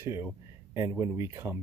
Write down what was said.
2, and when we come